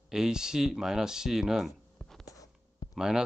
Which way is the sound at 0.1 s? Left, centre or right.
Centre.